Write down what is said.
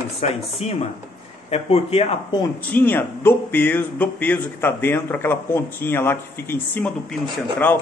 Sai em cima, é porque a pontinha do peso que está dentro, aquela pontinha lá que fica em cima do pino central,